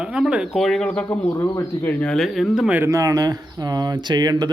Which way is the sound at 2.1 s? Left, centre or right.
Centre.